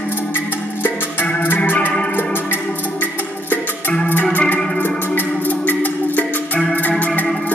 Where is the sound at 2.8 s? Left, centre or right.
Left.